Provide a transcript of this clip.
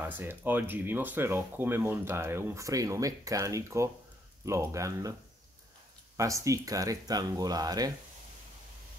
Oggi vi mostrerò come montare un freno meccanico Logan, pasticca rettangolare.